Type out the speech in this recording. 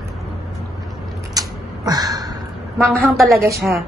Maanghang talaga siya.